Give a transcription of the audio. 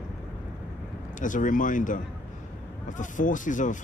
As a reminder of the forces of